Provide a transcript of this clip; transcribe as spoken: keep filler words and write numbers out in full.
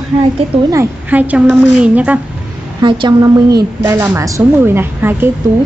Hai cái túi này hai trăm năm mươi nghìn nha các anh, hai trăm năm mươi nghìn. Đây là mã số mười này, hai cái túi.